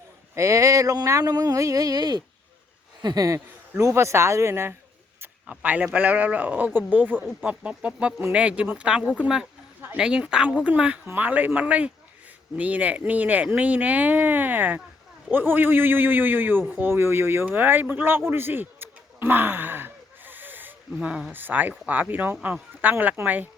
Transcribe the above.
เอ๊ะลงน้ำนะมึงเฮ้ยเฮ้ยเฮ้ย รู้ภาษาด้วยนะ เอาไปแล้วไปแล้วแล้วแล้วโอ้ก็โบ๊ะปุ๊บปั๊บปั๊บปั๊บปั๊บมึงแน่จริงมึงตามกูขึ้นมาแน่ยิงตามกูขึ้นมา มาเลยมาเลย นี่แน่นี่แน่นี่แน่ โอ้ยโอ้ยโอ้ยโอ้ยโอ้ยโอ้ยโอ้ยโอ้ยโอ้ยโอ้ยโอ้ยเฮ้ยมึงลอกกูดูสิ มา มาซ้ายขวาพี่น้องเอาตั้งหลักใหม่